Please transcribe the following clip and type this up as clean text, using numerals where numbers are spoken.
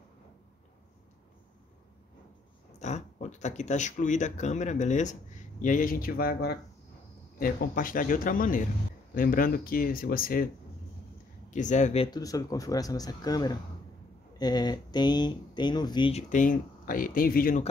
Tá? Pronto, tá aqui, tá excluída a câmera, beleza? E aí a gente vai agora compartilhar de outra maneira. Lembrando que se você quiser ver tudo sobre configuração dessa câmera, tem no vídeo, tem vídeo no